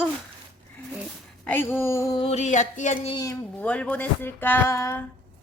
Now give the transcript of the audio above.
아이고, 우리 야띠야님 무얼 보냈을까?